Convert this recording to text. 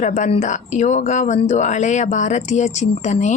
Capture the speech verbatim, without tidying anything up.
ಪ್ರಬಂಧ. ಯೋಗ ಒಂದು ಹಳೆಯ ಭಾರತೀಯ ಚಿಂತನೆ.